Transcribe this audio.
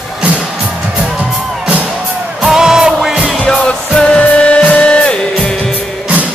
All we are saying.